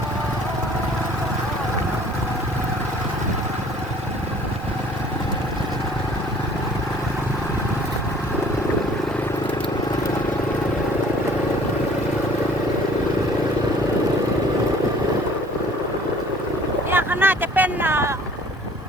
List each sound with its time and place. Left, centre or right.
16.9 s vehicle: right